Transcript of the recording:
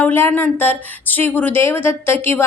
ठेवल्यानंतर श्री गुरुदेव दत्त किंवा.